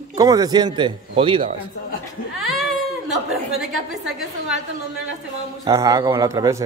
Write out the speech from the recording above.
¿Cómo se siente? Jodida, vas. Ah, no, pero fue de que a pesar que son altos no me han lastimado mucho. Ajá, como la otra vez.